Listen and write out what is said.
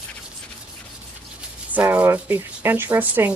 So it'd be interesting